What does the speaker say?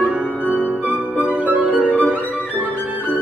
(no speech)